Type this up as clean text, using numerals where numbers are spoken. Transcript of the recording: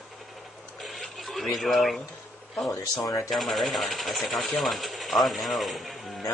Reload. Oh, there's someone right there on my radar. I think I'll kill him. Oh, no. No.